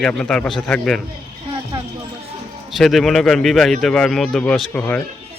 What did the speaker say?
আপনি তার পাশে থাকবেন? হ্যাঁ, থাকবো অবশ্যই। সে যদি মনে করেন বিবাহিত বা মধ্যবয়স্ক হয়?